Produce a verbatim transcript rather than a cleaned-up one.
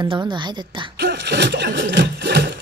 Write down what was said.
Ntau ntawd haib tag tag.